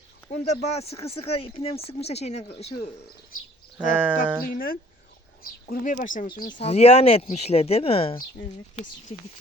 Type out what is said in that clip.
Onu da sıkı sıkı ipine sıkmışlar şeyine şu kaplıyla. Kurumaya başlamış. Onu saldım. Ziyan etmişler değil mi? Evet, kesin.